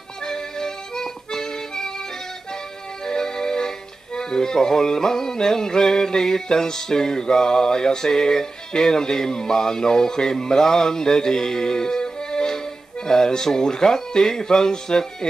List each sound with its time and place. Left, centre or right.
0.2 s music: centre
3.1 s music: centre